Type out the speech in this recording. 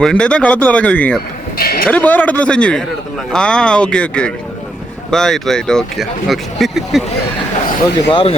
ரெண்டே தான் களத்தில் இறங்குறீங்க. சரி, வேறு இடத்துல செஞ்சுருக்கீங்க. Okay okay okay, right right, okay okay okay. பாருங்க.